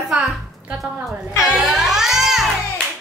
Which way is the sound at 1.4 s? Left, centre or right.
Centre.